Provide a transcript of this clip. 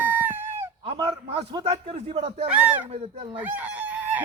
আমার মাছ ফতাত করেছি বেটা, তেল নাই গাড়ির মধ্যে, তেল নাই।